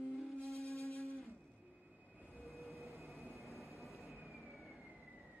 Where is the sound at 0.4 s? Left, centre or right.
Right.